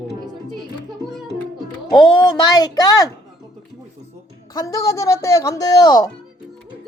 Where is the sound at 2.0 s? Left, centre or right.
Centre.